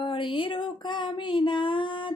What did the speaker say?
कळी रुखामिना.